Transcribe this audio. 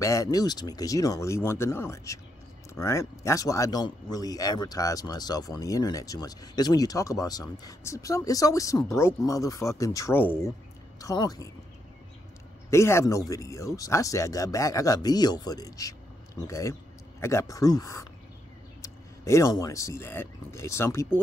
Bad news to me because you don't really want the knowledge, right? That's why I don't really advertise myself on the internet too much. Because when you talk about something, it's always some broke motherfucking troll talking. They have no videos. I say I got back, I got video footage, okay? I got proof. They don't want to see that, okay? Some people